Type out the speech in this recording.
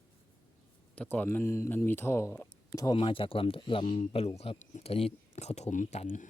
แต่ก่อนมันมีท่อมาจากลำปะหลูครับตอนนี้เขาถมตัน